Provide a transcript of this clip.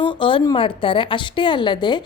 Earn ಮಾಡ್ತಾರೆ. ಅಷ್ಟೇ ಅಲ್ಲದೆ.